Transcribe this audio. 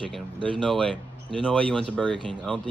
Chicken. There's no way. There's no way you went to Burger King. I don't think.